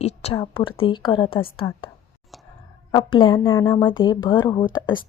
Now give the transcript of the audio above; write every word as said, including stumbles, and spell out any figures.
इच्छापूर्ती करत असतात. आपल्या ज्ञानामध्ये भर होत असते.